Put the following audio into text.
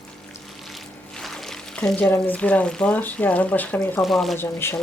Tenceremiz biraz dar. Yarın başka bir kaba alacağım inşallah.